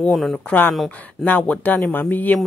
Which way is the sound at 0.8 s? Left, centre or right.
Left.